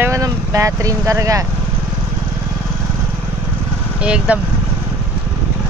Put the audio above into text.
एकदम बेहतरीन कर गया एकदम।